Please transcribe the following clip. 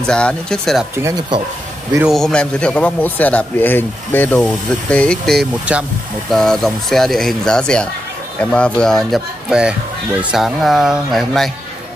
Giá những chiếc xe đạp chính hãng nhập khẩu. Video hôm nay em giới thiệu các bác mẫu xe đạp địa hình Pedal TXT 100, một dòng xe địa hình giá rẻ em vừa nhập về buổi sáng ngày hôm nay.